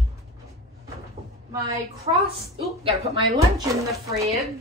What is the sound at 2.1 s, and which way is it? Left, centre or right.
Speech, centre.